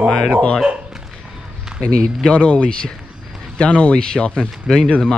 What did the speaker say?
Motorbike, and he'd got all his, done all his shopping, been to the